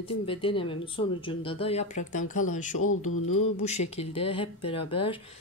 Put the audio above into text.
Ve denememin sonucunda da yapraktan kalanşı olduğunu bu şekilde hep beraber.